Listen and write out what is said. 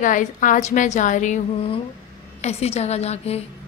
Guys, आज मैं जा रही हूँ ऐसी जगह जाके।